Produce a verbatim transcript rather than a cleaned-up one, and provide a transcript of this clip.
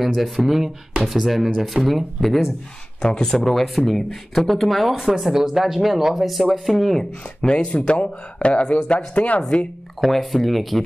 Menos F', F zero menos F', beleza? Então aqui sobrou o F'. Então quanto maior for essa velocidade, menor vai ser o F', não é isso? Então a velocidade tem a ver com F' aqui.